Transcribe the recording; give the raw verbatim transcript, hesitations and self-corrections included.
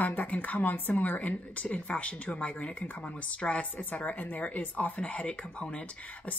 Um, that can come on similar in, to, in fashion to a migraine. It can come on with stress, et cetera. And there is often a headache component.